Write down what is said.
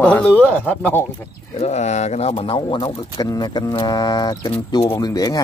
Có lứa hết non. Cái đó mà nấu canh chua bông điên điển ha.